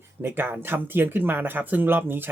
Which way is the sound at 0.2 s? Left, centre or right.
Right.